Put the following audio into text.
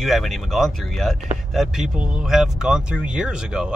You haven't even gone through yet, that people have gone through years ago.